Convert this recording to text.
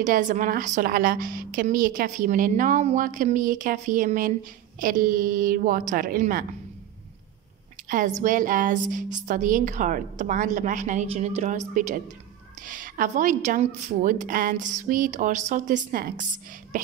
لازم أنا أحصل على كمية كافية من النوم وكمية كافية من ال water، الماء، as well as studying hard، طبعا لما إحنا نيجي ندرس بجد. Avoid junk food and sweet or salty snacks.